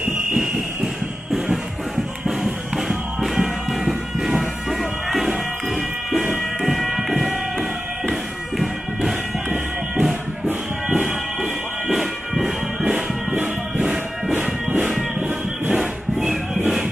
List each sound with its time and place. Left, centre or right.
1.3 s music: centre
11.9 s music: centre
15.7 s a sound: centre